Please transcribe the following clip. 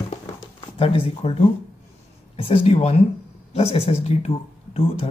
That is equal to SSD1 plus SSD2, 230.